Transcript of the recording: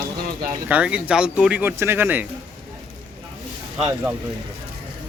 কাকা কি জাল তৈরি করছেন এখানে? হ্যাঁ, জাল তৈরি।